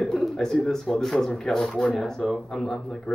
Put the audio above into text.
I see this one. This one's from California, so I'm like.